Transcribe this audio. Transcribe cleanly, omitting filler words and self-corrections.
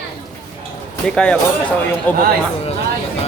Hindi kaya ko. So yung ubo ko nga.